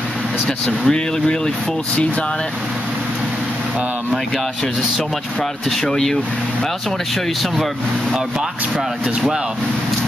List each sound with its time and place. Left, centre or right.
0.8 s speech: centre
5.9 s speech: centre